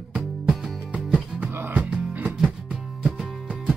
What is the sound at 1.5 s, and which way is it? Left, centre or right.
Music, right.